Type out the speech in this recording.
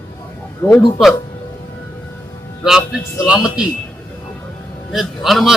Road ઉપર traffic સલામતીને ધ્યાનમાં.